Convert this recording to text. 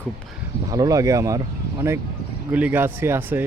খুব ভালো লাগে আমার। অনেকগুলি গাছই আছে।